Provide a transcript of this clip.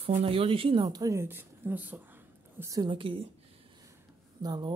Fone aí original, tá, gente? Olha só. O selo aqui da loja.